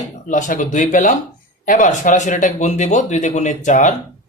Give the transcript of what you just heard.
লসাগু 2 পেলাম। এবার সরাসরি এটা গুণ দিব, 2 দ্বিগুণে 4।